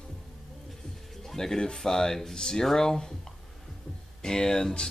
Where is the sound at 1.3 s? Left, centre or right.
Centre.